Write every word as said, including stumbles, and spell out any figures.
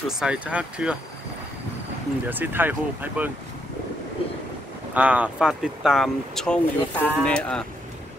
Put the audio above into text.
ตัวใส่จักเทื่อ อืมเดี๋ยวสิถ่ายรูปให้เบิ่ง อ่าฝากติดตามช่อง YouTube เนี่ยอ่ะ。